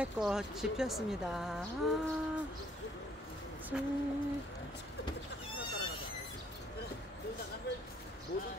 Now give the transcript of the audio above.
꽃이 피었습니다.